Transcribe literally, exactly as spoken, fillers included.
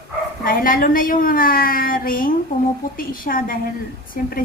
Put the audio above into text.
Dahil lalo na yung mga ring, pumuputi siya dahil siyempre.